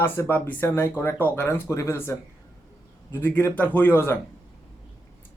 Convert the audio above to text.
আছে বা ভিসা নাই, কোনো একটা অকারেন্স করে ফেলছেন, যদি গ্রেপ্তার হয়েও যান।